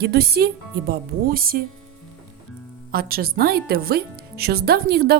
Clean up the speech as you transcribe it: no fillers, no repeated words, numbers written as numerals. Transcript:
Дідусі і бабусі. А чи знаєте ви, що з давніх давен